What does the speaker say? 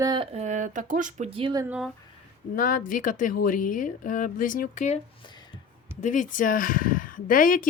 Також поділено на дві категорії близнюки. Дивіться, деякі.